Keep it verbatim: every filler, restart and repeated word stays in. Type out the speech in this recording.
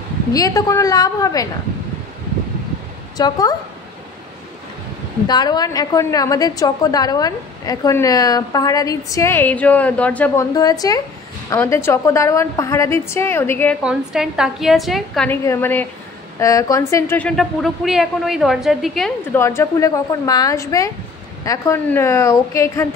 গিয়ে তো কোনো লাভ হবে না। চকো দারোয়ান এখন আমাদের চকো দারোয়ান এখন পাহারা দিচ্ছে। এই যে দরজা বন্ধ আছে, আমাদের চকো দারোয়ান পাহারা দিচ্ছে, ওদিকে কনস্ট্যান্ট তাকিয়ে আছে, কানে মানে কনসেন্ট্রেশনটা পুরোপুরি এখন ওই দরজার দিকে, যে দরজা খুলে কখন মা আসবে। এখন ওকে এখান।